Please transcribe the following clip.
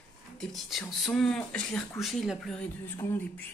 Des petites chansons. Je l'ai recouché, il a pleuré 2 secondes et puis.